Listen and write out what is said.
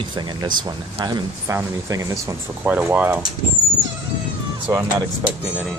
Anything in this one. I haven't found anything in this one for quite a while, so I'm not expecting any.